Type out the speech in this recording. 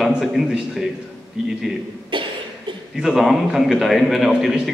Pflanze in sich trägt, die Idee. Dieser Samen kann gedeihen, wenn er auf die richtige